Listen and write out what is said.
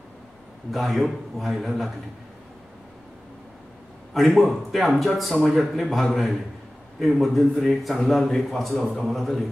गायब व्हायला लागली आणि मग ते आमच्याच समाजातले भाग राहिले. ते मध्यंतरी एक चांगला लेख वाचला होता, मला तर लेख.